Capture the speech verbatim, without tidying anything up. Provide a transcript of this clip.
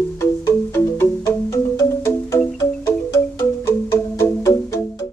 (no speech)